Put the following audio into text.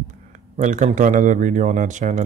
Welcome to another video on our channel.